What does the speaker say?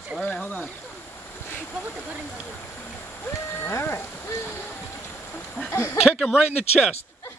All right, hold on. All right. Kick him right in the chest.